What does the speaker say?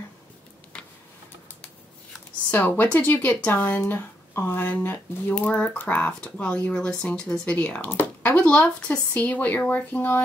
So what did you get done on your craft while you were listening to this video? I would love to see what you're working on.